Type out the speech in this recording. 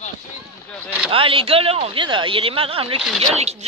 Ah, les gars, là, on vient. Il y a des madames là, qui me gueulent et qui disent.